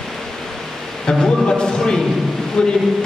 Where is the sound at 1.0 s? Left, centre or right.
Left.